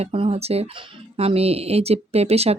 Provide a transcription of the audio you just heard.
এখন হচ্ছে আমি এই যে পেঁপে শাক।